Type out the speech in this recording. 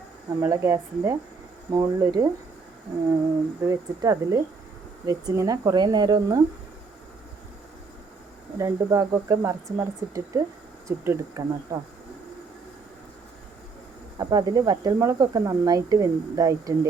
നമ്മളെ ഗ്യാസിന്റെ മുകളിലൊരു ഇത് വെച്ചിട്ട് അതിൽ വെച്ചിങ്ങനെ കുറേ നേരം ഒന്ന് രണ്ട് ഭാഗമൊക്കെ മറിച്ച് മറിച്ചിട്ടിട്ട് ചുട്ടെടുക്കണം കേട്ടോ. അപ്പോൾ അതിൽ വറ്റൽമുളകൊക്കെ നന്നായിട്ട് വെന്തായിട്ടുണ്ട്.